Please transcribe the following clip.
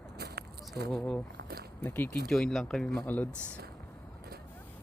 So, nakikijoin lang kami, mga lods.